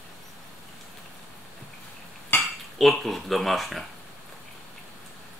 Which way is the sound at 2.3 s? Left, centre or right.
Left.